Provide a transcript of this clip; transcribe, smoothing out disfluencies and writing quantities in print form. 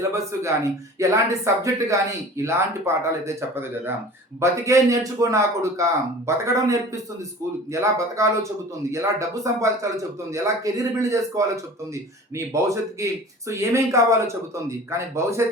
Syllabus కానీ, ఎలాంటి subject కానీ ఇలాంటి పాఠాలు అయితే చెప్పదు కదా. బతికే నేర్చుకో నా కొడుక, బతకడం నేర్పిస్తుంది స్కూల్. ఎలా బతకాలో చెబుతుంది, ఎలా డబ్బు సంపాదించాలో చెబుతుంది, ఎలా కెరీర్ బిల్డ్ చేసుకోవాలో చెబుతుంది, నీ భవిష్యత్తుకి సో ఏమేం కావాలో చెబుతుంది. కానీ భవిష్యత్.